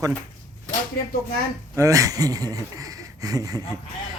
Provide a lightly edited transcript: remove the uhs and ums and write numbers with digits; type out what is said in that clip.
คน เราเตรียมตกงาน เออ